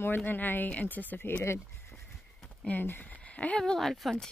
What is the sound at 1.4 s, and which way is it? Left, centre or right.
Speech, left.